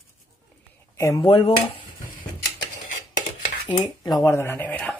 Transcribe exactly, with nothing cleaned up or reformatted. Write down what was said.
Envuelvo y lo guardo en la nevera.